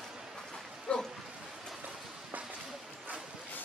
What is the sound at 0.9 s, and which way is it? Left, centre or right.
Dog, left.